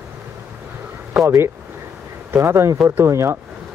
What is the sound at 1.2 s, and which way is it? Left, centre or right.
Speech, right.